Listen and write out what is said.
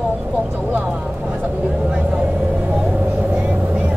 放早啦，係咪12點半？往年咧嗰啲。